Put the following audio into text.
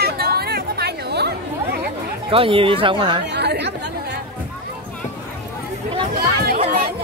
Có nhiều vậy xong hả?